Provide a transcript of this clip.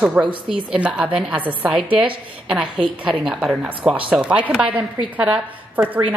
To roast these in the oven as a side dish, and I hate cutting up butternut squash. So if I can buy them pre-cut up for $3.